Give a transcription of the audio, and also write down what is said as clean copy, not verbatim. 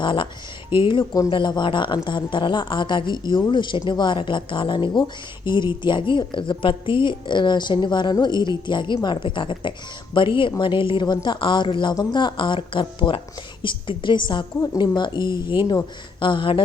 ಕಾಲ 7 ಕೊಂಡಲವಾಡ ಅಂತ ಅಂತಾರಲ್ಲ, ಹಾಗಾಗಿ 7 ಶನಿವಾರಗಳ ಕಾಲ ನೀವು ಈ ರೀತಿಯಾಗಿ ಪ್ರತಿ ಶನಿವಾರನೂ ಈ ರೀತಿಯಾಗಿ ಮಾಡಬೇಕಾಗತ್ತೆ. ಬರೀ ಮನೆಯಲ್ಲಿರುವಂಥ 6 ಲವಂಗ, 6 ಕರ್ಪೂರ ಇಷ್ಟಿದ್ರೆ ಸಾಕು, ನಿಮ್ಮ ಈ ಏನು ಹಣ.